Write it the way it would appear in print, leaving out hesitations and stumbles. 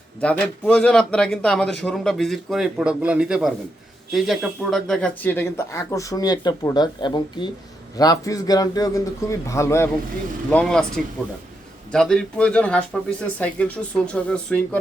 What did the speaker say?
যাদের প্রয়োজন আপনারা কিন্তু আমাদের শোরুমটা ভিজিট করে এই প্রোডাক্টগুলো নিতে পারবেন। তো এই যে একটা প্রোডাক্ট দেখাচ্ছি, এটা কিন্তু আকর্ষণীয় একটা প্রোডাক্ট এবং কি রাফ ইউজ গ্যারান্টিও কিন্তু খুবই ভালো এবং কি long lasting product. যাদের প্রয়োজন হাঁস পাপিসের সাইকেল শু, সোল সহকারে সুইং করা।